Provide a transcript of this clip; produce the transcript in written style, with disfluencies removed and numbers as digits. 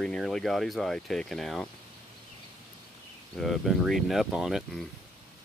He nearly got his eye taken out. I've been reading up on it, and